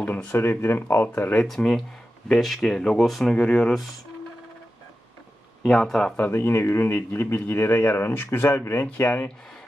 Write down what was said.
Olduğunu söyleyebilirim. Altta Redmi 5G logosunu görüyoruz. Yan taraflarda yine ürünle ilgili bilgilere yer vermiş. Güzel bir renk. Yani.